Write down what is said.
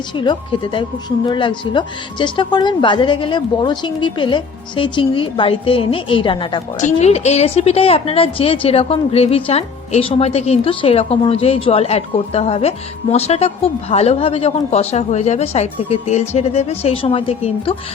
ছিল, খেতে তাই খুব সুন্দর লাগছিল। চেষ্টা করবেন বাজারে গেলে বড় চিংড়ি পেলে সেই চিংড়ি বাড়িতে এনে এই রান্নাটা করা। চিংড়ির এই রেসিপিটাই আপনারা যে যেরকম গ্রেভি চান এই সময়তে কিন্তু সেই রকম অনুযায়ী জল অ্যাড করতে হবে। মশলাটা খুব ভালোভাবে যখন কষা হয়ে যাবে, সাইড থেকে তেল ছেড়ে দেবে, সেই সময়তে কিন্তু